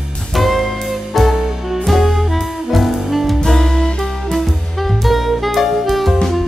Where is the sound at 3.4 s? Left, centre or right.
Centre.